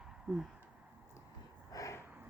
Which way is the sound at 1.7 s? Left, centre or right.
Left.